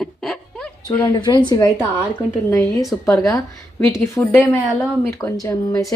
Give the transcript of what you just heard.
చూడండి ఫ్రెండ్స్, ఇవైతే ఆడుకుంటున్నాయి సూపర్గా. వీటికి ఫుడ్ ఏమేయాలో మీరు కొంచెం మెసేజ్.